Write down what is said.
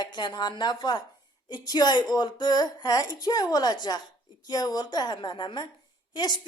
Bekleyen Hanna var. 2 ay oldu. He, 2 ay olacak. 2 ay oldu hemen hemen. Hiçbir